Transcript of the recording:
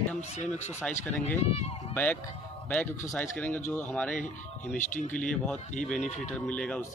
हम same exercise करेंगे, back exercise करेंगे, जो हमारे हैमस्ट्रिंग के लिए बहुत ही बेनिफिट मिलेगा।